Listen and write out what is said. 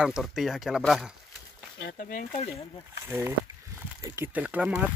Tortillas aquí a la brasa. Está bien caliente. Sí. Aquí está el clamato.